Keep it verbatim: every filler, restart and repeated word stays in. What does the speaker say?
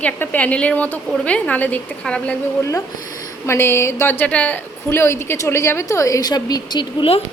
একটা প্যানেলের মতো করবে, নাহলে দেখতে খারাপ লাগবে বললো। মানে দরজাটা খুলে ওইদিকে চলে যাবে তো এইসব বিট টিটগুলো।